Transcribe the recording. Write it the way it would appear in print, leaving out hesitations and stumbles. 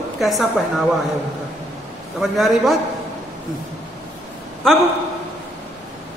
कैसा पहनावा है उनका। समझ में आ रही बात? अब।